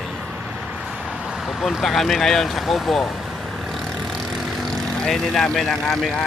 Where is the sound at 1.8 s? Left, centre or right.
Centre.